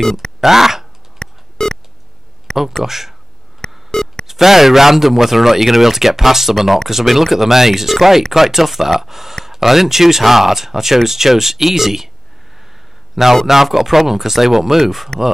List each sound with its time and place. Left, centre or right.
0.4 s speech: centre
1.2 s a sound: left
2.8 s speech: centre
3.6 s telephone dialing: left
4.3 s speech: centre
13.1 s speech: centre